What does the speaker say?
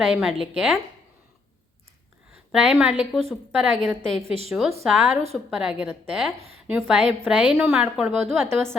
Fry ಮಾಡಲಿಕ್ಕೂ ಸೂಪರಾಗಿರುತ್ತೆ ಈ fish. ಸಾರು ಸೂಪರಾಗಿರುತ್ತೆ. ನೀವು ಫ್ರೈನೂ ಮಾಡ್ಕೊಳ್ಬೋದು ಅಥವಾ.